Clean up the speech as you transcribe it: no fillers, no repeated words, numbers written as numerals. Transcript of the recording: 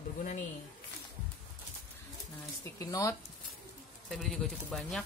Berguna nih. Nah, sticky note saya beli juga cukup banyak.